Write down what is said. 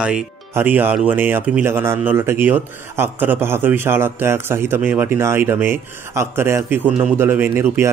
හරි යාළුවනේ, අපි මිල ගණන් වලට ගියොත් අක්කර 5ක විශාලත්වයක් සහිත මේ වටිනා ඉඩමේ අක්කරයක් විකුණන මුදල වෙන්නේ රුපියල්.